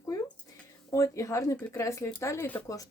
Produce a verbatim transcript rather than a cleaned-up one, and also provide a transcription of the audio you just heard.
От, і гарно підкреслюють талію також.